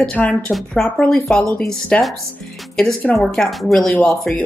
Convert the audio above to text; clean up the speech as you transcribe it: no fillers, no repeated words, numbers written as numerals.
The time to properly follow these steps, it is going to work out really well for you.